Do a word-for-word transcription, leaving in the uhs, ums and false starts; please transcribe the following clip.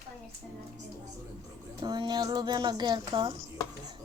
To moja ulubiona gierka.